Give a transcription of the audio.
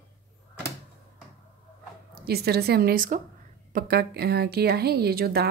इस तरह से हमने इसको पक्का किया है। ये जो दाब।